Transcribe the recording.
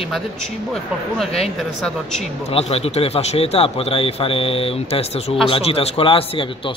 Del cibo e qualcuno che è interessato al cibo. Tra l'altro hai tutte le fasce d'età, potrai fare un test sulla gita scolastica piuttosto.